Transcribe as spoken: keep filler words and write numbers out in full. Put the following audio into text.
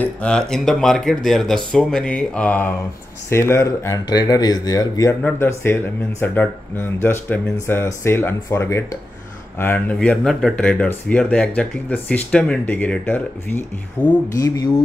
Uh, in the market there the so many uh, seller and trader is there. We are not the sale means uh, that uh, just uh, means uh, sell and forget, and we are not the traders. We are the exactly the system integrator. We who give you.